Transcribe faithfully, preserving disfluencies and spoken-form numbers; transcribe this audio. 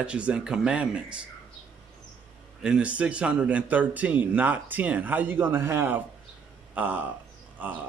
Statutes and commandments. In the six hundred thirteen, not ten. How you gonna have uh, uh,